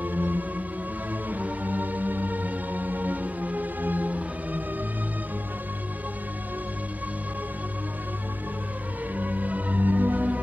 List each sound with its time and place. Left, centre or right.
0.0 s music: right
9.1 s music: right